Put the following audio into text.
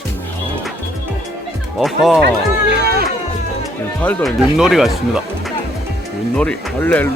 어허, 활도 윷놀이가 있습니다. 윷놀이 할렐루야.